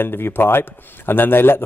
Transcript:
End of your pipe, and then they let the